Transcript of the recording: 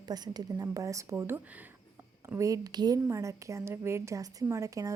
Percent ಇದನ್ನು ಬಳಸ್ಬೋದು. Weight gain ಮಾಡೋಕ್ಕೆ, ಅಂದರೆ ವೇಟ್ ಜಾಸ್ತಿ ಮಾಡೋಕ್ಕೆ ಏನಾದ್ರು.